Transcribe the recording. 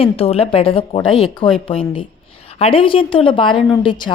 జంతువుల బెడద కూడా ఎక్కువైపోయింది. అడవి జంతువుల బారి నుండి.